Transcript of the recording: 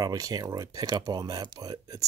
Probably can't really pick up on that, but it's